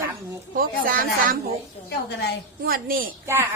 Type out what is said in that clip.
63 63 6 เจ้าก็ได้ งวดนี้ จ้า